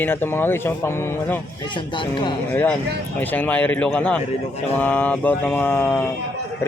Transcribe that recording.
Na ito mga guys, oh, pang ano. May 100 ka. Ayan, may isang may relo ka na. May relo ka Sa mga about na mga.